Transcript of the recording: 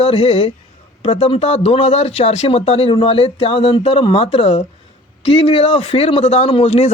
हे प्रथमतः 2400 मतांनी निवडून आले. त्यानंतर मात्र तीन वेळा फेर मतदान मोजणी.